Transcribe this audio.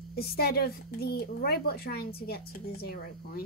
Instead of the robot trying to get to the 0 point.